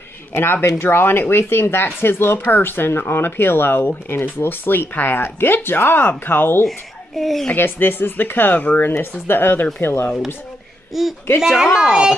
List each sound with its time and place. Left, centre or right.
0.3 s speech: left
7.2 s a woman's voice: centre
7.5 s speech: left
8.9 s speech: left
10.9 s speech: centre